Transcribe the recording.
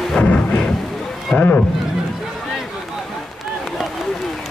Hello.